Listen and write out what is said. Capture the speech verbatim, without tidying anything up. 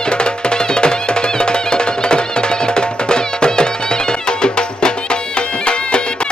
(no speech)